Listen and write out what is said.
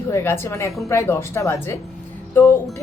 হয়ে গেছে, মানে এখন প্রায় 10টা বাজে। তো উঠে